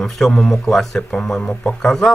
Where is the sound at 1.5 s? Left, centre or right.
Centre.